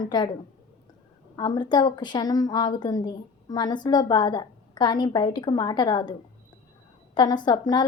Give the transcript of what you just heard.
అంటాడు. అమృత ఒక్క క్షణం ఆగుతుంది. మనసులో బాధ, కానీ బయటకు మాట రాదు. తన స్వప్నాల.